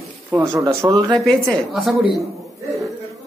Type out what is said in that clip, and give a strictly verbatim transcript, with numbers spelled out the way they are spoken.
পনেরো ষোলোটা, ষোলোটায় পেয়েছে আশা করি।